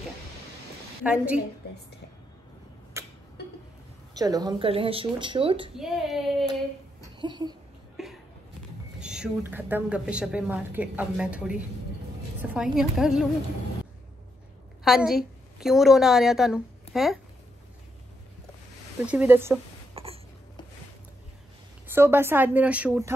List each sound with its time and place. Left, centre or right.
1.0 s a woman's voice: centre
2.9 s tick-tock: centre
4.2 s speech: centre
5.8 s a woman's voice: centre
7.2 s speech: centre
9.0 s a woman's voice: centre
12.7 s a woman's voice: centre
14.9 s a woman's voice: centre
19.0 s speech: centre
20.0 s a sound: right
21.8 s speech: centre